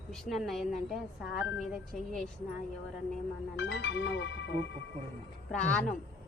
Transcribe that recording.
విష్ణన్న ఏంటంటే సారు మీద చెయ్యి చేసిన ఎవరన్నా ఏమన్నా అన్న ఒప్పుకోడు, ప్రాణం.